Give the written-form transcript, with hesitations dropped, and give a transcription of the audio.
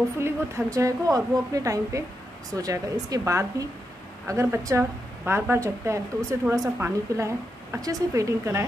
Hopefully वो थक जाएगा और वो अपने टाइम पे सो जाएगा। इसके बाद भी अगर बच्चा बार बार जगता है तो उसे थोड़ा सा पानी पिलाएं, अच्छे से फीडिंग कराएं।